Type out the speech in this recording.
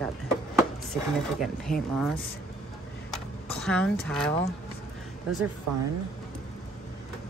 Got significant paint loss. Clown tile. Those are fun.